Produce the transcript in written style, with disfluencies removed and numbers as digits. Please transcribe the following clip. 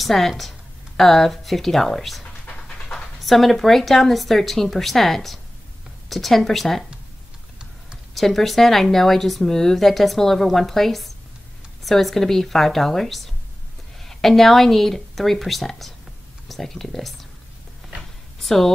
Of $50. So I'm going to break down this 13% to 10%. 10%, I know I just moved that decimal over one place, so it's going to be $5. And now I need 3%. So I can do this. So